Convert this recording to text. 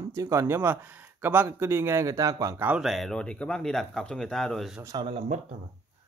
Chứ còn nếu mà các bác cứ đi nghe người ta quảng cáo rẻ rồi thì các bác đi đặt cọc cho người ta rồi sau đó là mất thôi mà.